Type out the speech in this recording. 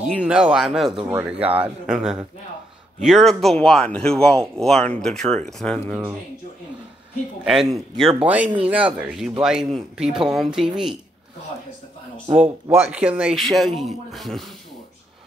You know I know the Word of God. You're the one who won't learn the truth. And you're blaming others. You blame people on TV. Well, what can they show you?